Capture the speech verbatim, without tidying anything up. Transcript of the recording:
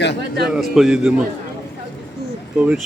Зараз поїдемо.